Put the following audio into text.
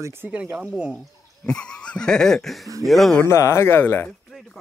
அதுக்கு சீக்கிரம் கிளம்புவோம். இதெல்லாம் ஒன்றும் ஆகாதுல.